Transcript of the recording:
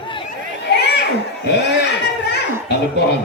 ಏ, ಏ, ಅಲ್ಕೋಹಾಲ್.